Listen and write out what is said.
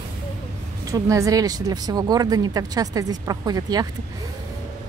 Чудное зрелище для всего города. Не так часто здесь проходят яхты.